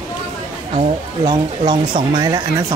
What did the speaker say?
เอาลองสองไม้แล้วอันนั้น